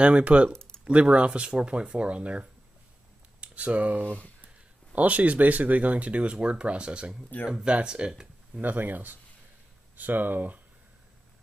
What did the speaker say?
And we put LibreOffice 4.4 on there. So all she's basically going to do is word processing. Yep. And that's it. Nothing else. So.